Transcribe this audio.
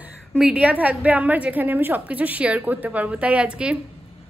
Media থাকবে আমার, যেখানে আমি সব কিছু শেয়ার করতে পারবো। তাই আজকে।